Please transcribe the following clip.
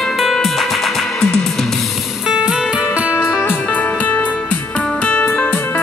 (no speech)